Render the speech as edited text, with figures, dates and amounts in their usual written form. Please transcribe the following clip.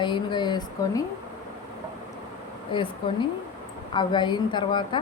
లైన్గా వేసుకొని అవి అయిన తర్వాత.